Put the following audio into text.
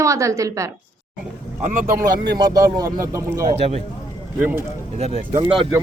ధన్యవాదాలు తెలిపారు. అన్నదమ్ములు, అన్ని మతాలు అన్నదమ్ములుగా మేము గంగా.